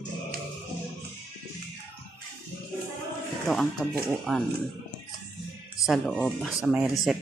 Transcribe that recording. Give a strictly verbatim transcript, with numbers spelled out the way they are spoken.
Ito ang kabuuan sa loob, sa may reception.